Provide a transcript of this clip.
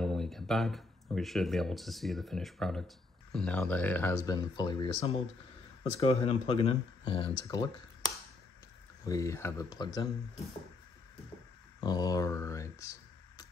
When we get back, we should be able to see the finished product. Now that it has been fully reassembled, let's go ahead and plug it in and take a look. We have it plugged in. All right.